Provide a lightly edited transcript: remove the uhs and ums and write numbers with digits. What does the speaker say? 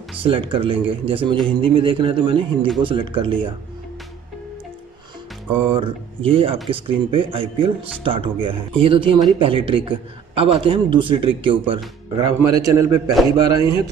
Select कर लेंगे। जैसे मुझे हिंदी में देखना है तो मैंने हिंदी को सिलेक्ट कर लिया और ये आपके स्क्रीन पे IPL start हो गया है। ये तो थी हमारी पहली ट्रिक। अब आते हैं हम दूसरी ट्रिक के ऊपर। अगर आप हमारे चैनल पे पहली बार आए हैं तो